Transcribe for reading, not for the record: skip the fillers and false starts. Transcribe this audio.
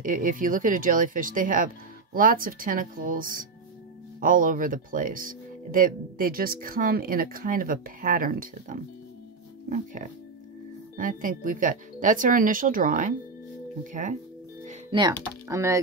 If you look at a jellyfish, they have lots of tentacles all over the place. They just come in a kind of a pattern to them. Okay, I think we've got, that's our initial drawing. Okay, now I'm going